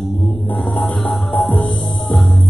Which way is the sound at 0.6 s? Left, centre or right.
Centre.